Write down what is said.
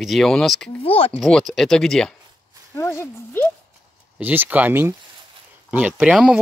Где у нас? Вот. Вот, это где? Может, здесь? Здесь камень. Нет, прямо.